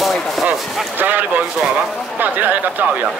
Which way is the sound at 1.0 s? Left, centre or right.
Right.